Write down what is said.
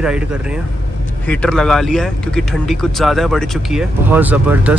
Ride कर रहे हैं। हीटर लगा लिया है क्योंकि ठंडी कुछ ज़्यादा बढ़ चुकी है। बहुत ज़बरदस्त।